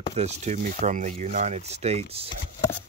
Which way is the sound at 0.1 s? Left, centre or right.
Right.